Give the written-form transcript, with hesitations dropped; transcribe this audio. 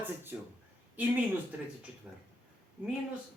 27 і мінус 34. Мінус.